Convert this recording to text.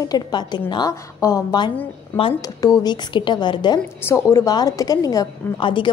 பார்த்தீங்கன்னா 1 month 2 weeks கிட்ட வருது. ஸோ ஒரு வாரத்துக்கு நீங்கள் அதிக.